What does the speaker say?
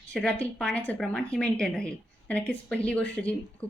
शरीरातील पाण्याचं प्रमाण हे मेंटेन राहील. तर नक्कीच पहिली गोष्ट जी खूप